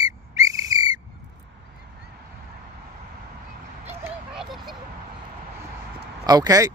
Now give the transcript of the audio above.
Okay.